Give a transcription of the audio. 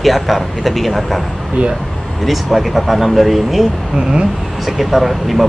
Akar, kita bikin akar. Iya. Jadi setelah kita tanam dari ini, sekitar 15